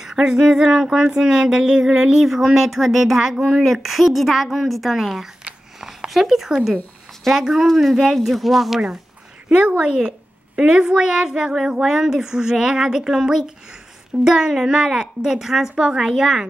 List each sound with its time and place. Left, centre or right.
0.0 s a sound: centre
3.6 s a woman's voice: centre
7.3 s a woman's voice: centre
7.7 s a woman's voice: centre
9.5 s a woman's voice: right
11.5 s a sound: centre